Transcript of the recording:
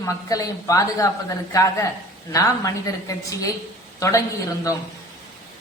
மக்களையும் பாதுகாப்பதற்காக நாம் மனிதர் கட்சியை தொடங்கி இருந்தோம்.